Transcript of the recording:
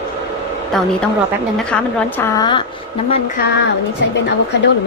เตานี้ต้องรอแป๊บนึงนะคะ มันร้อนช้า น้ำมันค่ะ วันนี้ใช้เป็นอะโวคาโดหรือ